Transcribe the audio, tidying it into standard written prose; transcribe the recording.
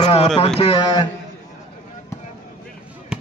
पहुंचे हैं।